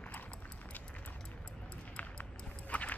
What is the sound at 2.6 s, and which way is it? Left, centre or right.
Rowboat, left.